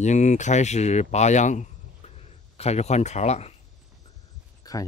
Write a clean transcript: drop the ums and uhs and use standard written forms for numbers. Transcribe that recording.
已经开始拔秧，开始换茬了。看一下。